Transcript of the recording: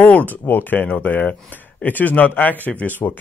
Old volcano there. It is not active, this volcano.